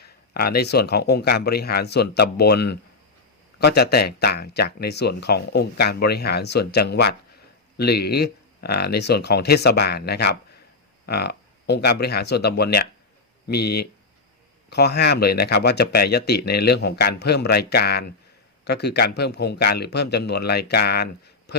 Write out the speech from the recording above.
ในส่วนขององค์การบริหารส่วนตำบล ก็จะแตกต่างจากในส่วนขององค์การบริหารส่วนจังหวัด หรือ ในส่วนของเทศบาลนะครับ องค์การบริหารส่วนตำบลเนี่ย มี ข้อห้ามเลยนะครับ ว่าจะแปรยติในเรื่องของการเพิ่มรายการ ก็คือการเพิ่มโครงการหรือเพิ่มจำนวนรายการ